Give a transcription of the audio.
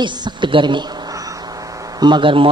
सख्त गर्मी, मगर।